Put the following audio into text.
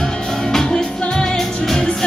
Now we're flying through the sky.